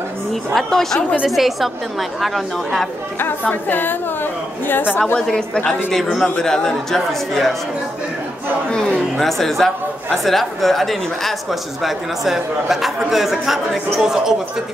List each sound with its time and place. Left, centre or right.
0.6 s speech: centre
1.2 s a man's voice: centre
3.4 s a woman's voice: left
5.2 s a man's voice: centre
8.6 s a man's voice: centre